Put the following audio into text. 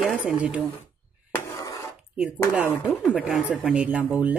செஞ்சிட்டோம். இது கூலாகட்டும், நம்ம ட்ரான்ஸ்ஃபர் பண்ணிடலாம் பவுலில்.